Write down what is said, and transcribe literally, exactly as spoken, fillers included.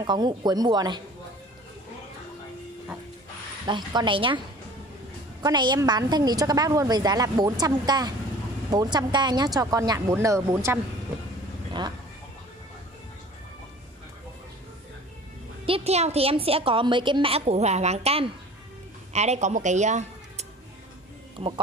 Có ngụ cuối mùa này. Đây, con này nhá. Con này em bán thanh lý cho các bác luôn với giá là bốn trăm k. bốn trăm k nhá, cho con nhạn bốn N bốn trăm. Đó. Tiếp theo thì em sẽ có mấy cái mã của hỏa hoàng cam. À đây có một cái, có một con.